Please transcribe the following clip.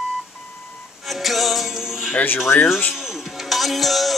There's your rears.